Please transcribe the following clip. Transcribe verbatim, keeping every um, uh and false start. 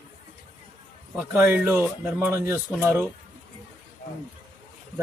పక్కా ఇళ్ళు నిర్మాణం చేసుకున్నారు.